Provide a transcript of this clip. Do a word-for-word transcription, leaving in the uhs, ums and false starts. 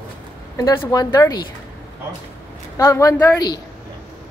And there's one dirty. Huh? Not one dirty.